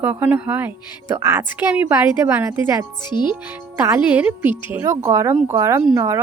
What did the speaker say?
কখনো হয়? তো আজকে আমি বাড়িতে বানাতে যাচ্ছি তালের পিঠে। পুরো গরম গরম নরম।